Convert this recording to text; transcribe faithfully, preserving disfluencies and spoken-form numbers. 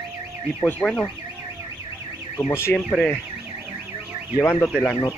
Y pues bueno, como siempre, llevándote la noticia.